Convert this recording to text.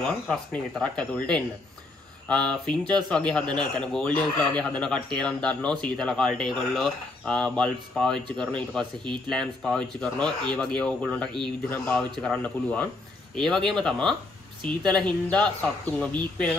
රස්නේ විතරක් ඇතුළට එන්න. ෆින්චස් වගේ හදන, කියන්නේ ගෝල්ඩන්ස්ලා වගේ හදන කට්ටිය නම් දන්නවා සීතල කාලේට ඒගොල්ලෝ බල්බ්ස් පාවිච්චි කරනවා, ඊට පස්සේ හීට් ලෑම්ප්ස් පාවිච්චි කරනවා. ඒ වගේ ඕගොල්ලන්ට ඒ විදිහටම පාවිච්චි කරන්න පුළුවන්. ඒ වගේම තමා සීතල හින්දා සත්තුන්ව වීක් වෙන.